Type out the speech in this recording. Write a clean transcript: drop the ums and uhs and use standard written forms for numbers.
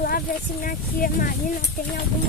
Lá ver se minha tia Marina tem alguma.